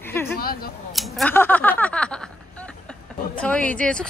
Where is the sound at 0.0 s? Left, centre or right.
Centre.